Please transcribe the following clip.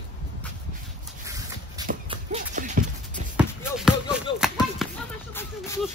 Yo, yo, yo, yo.